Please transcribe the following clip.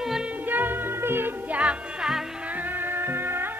Jeung bijaksana.